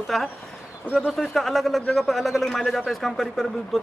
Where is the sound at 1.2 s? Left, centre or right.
Centre.